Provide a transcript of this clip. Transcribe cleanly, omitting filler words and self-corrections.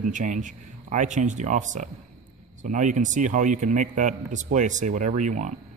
Change. I changed the offset. So now you can see how you can make that display say whatever you want.